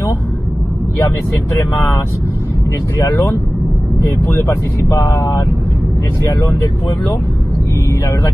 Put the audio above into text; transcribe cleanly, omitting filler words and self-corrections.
Ya me centré más en el triatlón, pude participar en el triatlón del pueblo y la verdad.